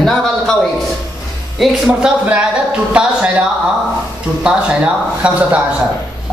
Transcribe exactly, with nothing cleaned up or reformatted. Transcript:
هنا غنلقاو x. x مرتبط بالعدد ثلاثة عشر على ثلاثة عشر على خمسة عشر.